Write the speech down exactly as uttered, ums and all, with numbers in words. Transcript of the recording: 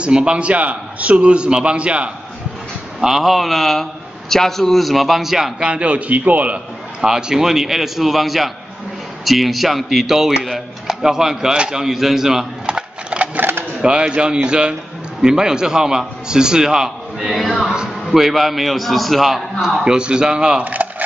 什么方向？速度是什么方向？然后呢，加速度是什么方向？刚才都有提过了。好，请问你 A 的速度方向，景向底都位呢？要换可爱小女生是吗？可爱小女生，你们班有这号吗？十四号。没有。贵班没有十四号，有十三号。